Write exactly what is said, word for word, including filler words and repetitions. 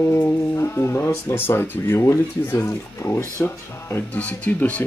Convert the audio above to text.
У нас на сайте Виолити за них просят от десяти до.